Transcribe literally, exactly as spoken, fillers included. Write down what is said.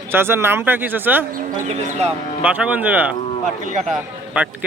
চাচার নামটা কি চাচা? শহীদুল ইসলাম। বাসা কোন জায়গা? পাটকেলঘাটা। পাটকে।